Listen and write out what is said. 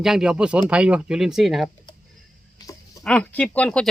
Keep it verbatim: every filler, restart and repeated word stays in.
อย่างเดียวบ่สนไผอยู่จุลินทรีย์นะครับ เอาคลิปก่อนโฆษ